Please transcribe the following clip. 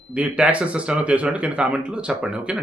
దీని ట్యాక్స్ సిస్టమ్లో తెలుసు అంటే కింద కామెంట్లో చెప్పండి, ఓకేనా?